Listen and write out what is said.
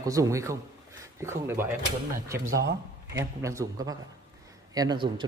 Có dùng hay không, chứ không lại bảo em Tuấn là chém gió. Em cũng đang dùng các bác ạ. Em đang dùng cho.